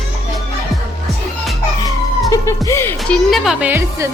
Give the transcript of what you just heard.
చిన్న పాప ఏడుస్తుంది.